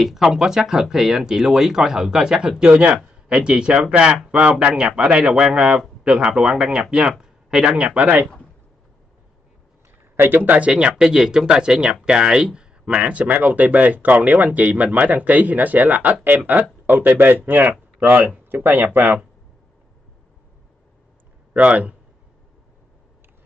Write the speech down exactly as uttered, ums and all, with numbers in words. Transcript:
Không có xác thực thì anh chị lưu ý coi thử coi xác thực chưa nha. Thì anh chị sẽ ra vào đăng nhập, ở đây là Quang, trường hợp là Quang đăng nhập nha. Thì đăng nhập ở đây thì chúng ta sẽ nhập cái gì? Chúng ta sẽ nhập cái mã Smart ô tê pê. Còn nếu anh chị mình mới đăng ký thì nó sẽ là ét em ét ô tê pê nha. Rồi chúng ta nhập vào. Rồi.